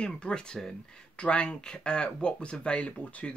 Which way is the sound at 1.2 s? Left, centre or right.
Left.